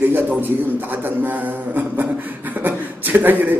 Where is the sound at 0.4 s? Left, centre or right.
Right.